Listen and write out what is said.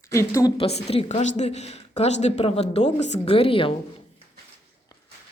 И тут, посмотри, каждый проводок сгорел.